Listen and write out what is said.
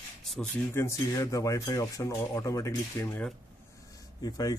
So you can see here the Wi-Fi option automatically came here. If I